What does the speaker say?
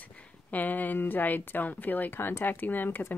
and I don't feel like contacting them because I'm